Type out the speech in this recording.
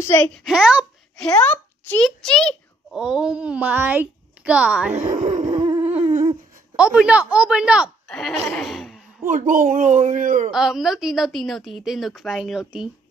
Say, help, help, Chi Chi. Oh my God. Open up, open up. What's going on here? Nothing, nothing, nothing. There's no crying, nothing.